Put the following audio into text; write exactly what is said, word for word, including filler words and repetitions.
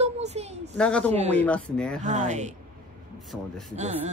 友選手。長友もいますね。はい。そうですです。うん。